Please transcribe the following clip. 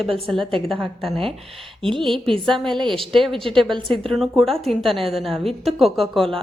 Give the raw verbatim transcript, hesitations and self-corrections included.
Vegetables ಎಲ್ಲ ತೆಗೆದು ಹಾಕ್ತಾನೆ. ಇಲ್ಲಿ ಪಿಜ್ಜಾ ಮೇಲೆ ಎಷ್ಟೇ ವೆಜಿಟೇಬಲ್ಸ್ ಇದ್ರೂ ಕೂಡ ತಿಂತಾನೆ ಅದನ್ನು, ವಿತ್ ಕೋಕಾ ಕೋಲಾ.